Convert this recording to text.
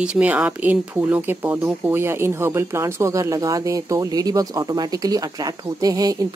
बीच में आप इन फूलों के पौधों को या इन हर्बल प्लांट्स को अगर लगा दें तो lady bugs automatically attract होते हैं इन।